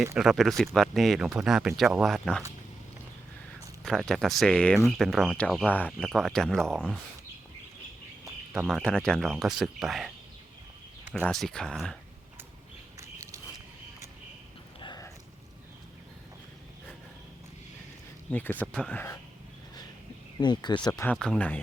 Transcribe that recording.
เราเป็นลูกศิษย์วัดนี่หลวงพ่อนาคเป็นเจ้าอาวาสเนาะ พระอาจารย์เกษมเป็นรองเจ้าอาวาสแล้วก็อาจารย์หลอง ต่อมาท่านอาจารย์หลองก็สึกไป ลาสิกขา นี่คือสภาพข้างใน